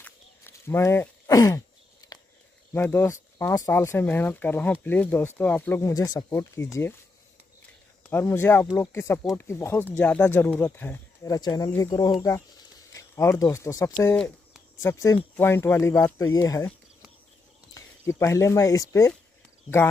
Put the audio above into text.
मैं दोस्त 5 साल से मेहनत कर रहा हूँ। प्लीज़ दोस्तों आप लोग मुझे सपोर्ट कीजिए और मुझे आप लोग की सपोर्ट की बहुत ज़्यादा ज़रूरत है। मेरा चैनल भी ग्रो होगा। और दोस्तों सबसे पॉइंट वाली बात तो ये है कि पहले मैं इस पे गाना।